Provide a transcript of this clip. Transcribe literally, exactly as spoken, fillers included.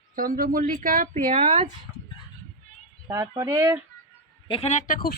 চন্দ্রমল্লিকা, পেঁয়াজ, তারপরে এখানে একটা খুব।